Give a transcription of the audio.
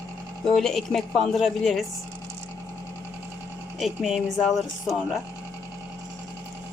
Böyle ekmek bandırabiliriz. Ekmeğimizi alırız sonra.